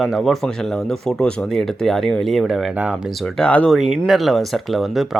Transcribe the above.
அந்த அவார்ட் ஃபங்க்ஷனில் வந்து ஃபோட்டோஸ் வந்து எடுத்து யாரையும் வெளியே விட வேணாம் அப்படின்னு சொல்லிட்டு அது ஒரு இன்னரில் சர்க்கிளை வந்து.